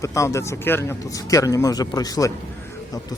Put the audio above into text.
Питав, де цукерня, то цукерню ми вже пройшли. Тобто.